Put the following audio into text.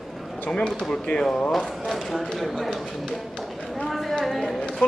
정면부터 볼게요. 안녕하세요.